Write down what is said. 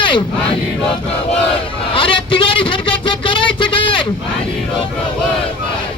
अरे तिगारी सरकारचं करायचं काय?